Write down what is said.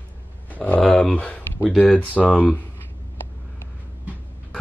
We did some